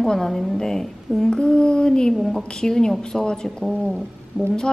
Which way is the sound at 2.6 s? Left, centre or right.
Centre.